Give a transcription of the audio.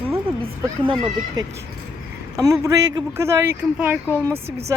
Ama da biz bakınamadık pek. Ama buraya bu kadar yakın park olması güzel.